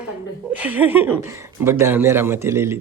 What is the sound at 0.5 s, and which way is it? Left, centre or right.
Speech, centre.